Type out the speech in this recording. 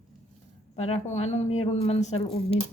Para kung anong meron man sa loob nito.